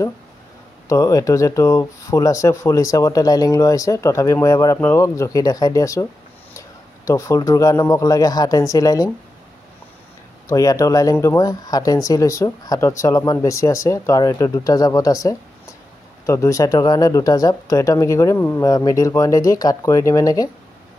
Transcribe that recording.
তো এইটো যিটো ফুল আছে, ফুল হিচাপতে লাইনিং লোৱা হৈছে। তথাপি মই এবাৰ আপোনালোকক জুখি দেখাই দি আছোঁ। তো ফুলটোৰ কাৰণে মোক লাগে 7 ইঞ্চি লাইনিং। তো ইয়াতেও লাইনিংটো মই 7 ইঞ্চি লৈছোঁ, 7তছে অলপমান বেছি আছে। তো আৰু এইটো দুটা জাপত আছে, তো দুই ছাইডৰ কাৰণে দুটা জাপ। তো এইটো আমি কি কৰিম, মিডিল পইণ্টেদি কাট কৰি দিম এনেকৈ।